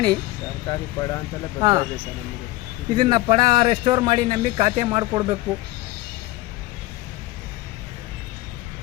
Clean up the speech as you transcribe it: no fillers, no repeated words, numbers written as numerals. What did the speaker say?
ಸರ್ಕಾರಿ ಪಡ ಅಂತೆಲ್ಲ ಬರ್ತಾ ಇದೆ ಸರ್ ನಮಗೆ. ಇದನ್ನು ಪಡ ರೆಸ್ಟೋರ್ ಮಾಡಿ ನಮಗೆ ಖಾತೆ ಮಾಡಿಕೊಡ್ಬೇಕು.